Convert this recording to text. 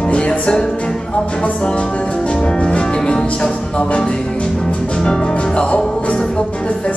I en søt liten ambassade i Münchhausen Aveny. Da holdes det flotte.